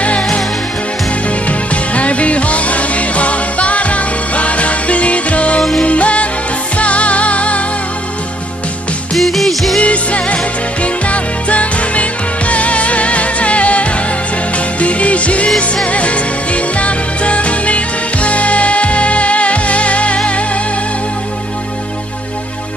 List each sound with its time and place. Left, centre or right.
0.0 s music: left
1.5 s music: left
9.1 s music: centre
9.8 s music: left